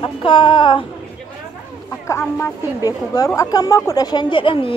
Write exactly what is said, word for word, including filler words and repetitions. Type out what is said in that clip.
Akka akka ammaatti hin beeku, garuu akka ammaa kudha shan jedhanii.